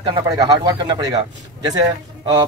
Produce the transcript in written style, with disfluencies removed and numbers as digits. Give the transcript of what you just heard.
करना पड़ेगा, hard work करना पड़ेगा। जैसे।